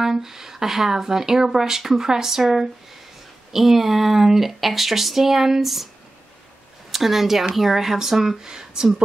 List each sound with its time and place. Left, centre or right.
0.0 s speech: centre
6.9 s speech: centre